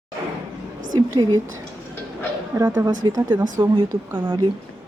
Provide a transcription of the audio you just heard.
Всім привіт! Рада вас вітати на своєму YouTube каналі.